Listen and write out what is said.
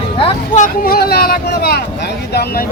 এক পোয়া কুমড়ো লাগবে না। দাম নাই।